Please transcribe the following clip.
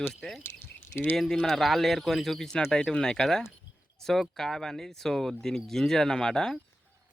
చూస్తే ఇవి ఏంది, మన రాళ్ళు ఏరుకొని చూపించినట్టు అయితే ఉన్నాయి కదా. సో కావని, సో దీని గింజలు అన్నమాట.